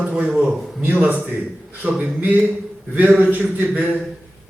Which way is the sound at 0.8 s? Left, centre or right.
Right.